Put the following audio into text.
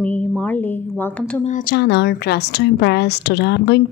Me Marley. Welcome to my channel Dress to Impress. Today I'm going